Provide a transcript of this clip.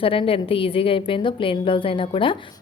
సరే అండి, ఎంత ఈజీగా అయిపోయిందో ప్లెయిన్ బ్లౌజ్ అయినా కూడా.